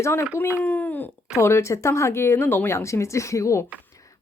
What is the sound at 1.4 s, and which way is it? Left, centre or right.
A woman's voice, left.